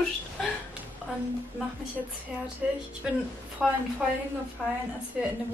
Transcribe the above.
Und mache mich jetzt fertig. Ich bin vorhin voll hingefallen, als wir in dem